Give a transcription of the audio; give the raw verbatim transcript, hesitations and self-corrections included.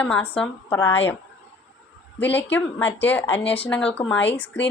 മാസം പ്രായം. വിലയ്ക്കും മറ്റ് അന്വേഷണങ്ങൾക്കുമായി സ്ക്രീൻ.